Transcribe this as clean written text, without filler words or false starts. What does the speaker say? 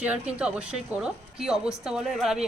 Share কিন্তু অবশ্যই করো। কি অবস্থা বলো। এবার আমি।